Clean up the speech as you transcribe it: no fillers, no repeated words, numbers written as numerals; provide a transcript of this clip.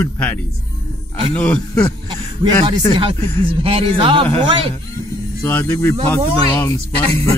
Patties. I know. We're about to see how thick these patties are, boy. So I think we parked in the wrong spot, but.